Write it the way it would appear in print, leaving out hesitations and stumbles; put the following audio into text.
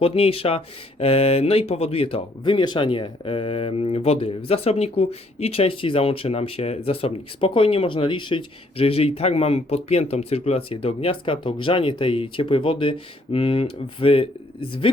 Chłodniejsza, no i powoduje to wymieszanie wody w zasobniku i częściej załączy nam się zasobnik. Spokojnie można liczyć, że jeżeli tak mam podpiętą cyrkulację do gniazdka, to grzanie tej ciepłej wody w zwykłym